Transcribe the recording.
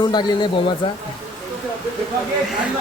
टाकली नाही भोमाचा.